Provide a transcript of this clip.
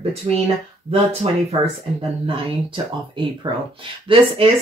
Between the 21st and the 9th of April. This is